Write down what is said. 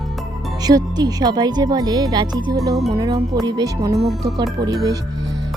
সত্যি সবাই যে বলে রাঁচি হলো মনোরম পরিবেশ, মনোমুগ্ধকর পরিবেশ।